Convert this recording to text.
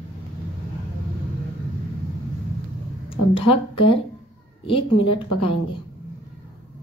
अब ढक कर 1 मिनट पकाएंगे।